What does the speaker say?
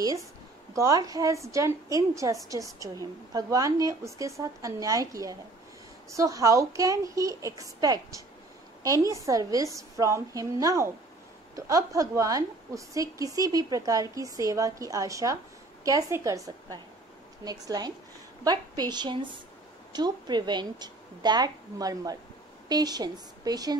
God has done injustice to him. भगवान ने उसके साथ अन्याय किया है। So how can he expect any service from him now? तो अब भगवान उससे किसी भी प्रकार की सेवा की आशा कैसे कर सकता है? Next line, but patience to prevent that murmur. Patience.